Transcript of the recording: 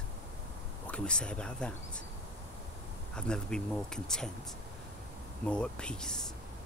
What can we say about that? I've never been more content, more at peace.